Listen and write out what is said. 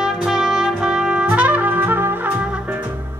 (no speech)